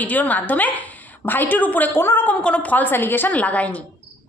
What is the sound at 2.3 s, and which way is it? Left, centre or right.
A woman's voice, centre.